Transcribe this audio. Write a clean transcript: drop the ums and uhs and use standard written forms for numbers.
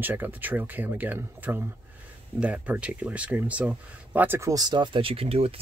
Check out the trail cam again from that particular screen. So lots of cool stuff that you can do with the